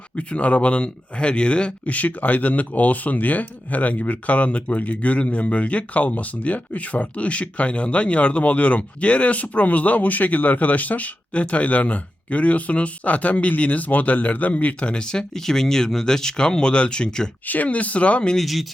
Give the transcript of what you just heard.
Bütün arabanın her yeri ışık aydınlık olsun diye, herhangi bir karanlık bölge, görünmeyen bölge kalmasın diye 3 farklı ışık kaynağından yardım alıyorum. GR Supra'mız da bu şekilde arkadaşlar. Detaylarını görüyorsunuz. Zaten bildiğiniz modellerden bir tanesi. 2020'de çıkan model çünkü. Şimdi sıra Mini GT.